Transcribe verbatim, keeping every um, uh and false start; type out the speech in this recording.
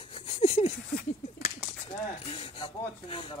ହଁ, ଅଛି ମୋର।